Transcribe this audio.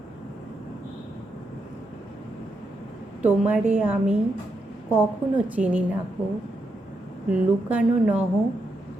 তোমারে আমি কখনো চিনি নাকো, লুকানো নহ।